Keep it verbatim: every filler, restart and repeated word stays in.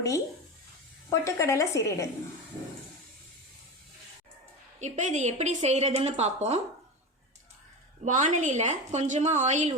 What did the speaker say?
பொட்டுக்கடலை சிரீடு. இப்போ இது எப்படி செய்கிறதுன்னு பார்ப்போம். வாணலியில் கொஞ்சமாக ஆயில்.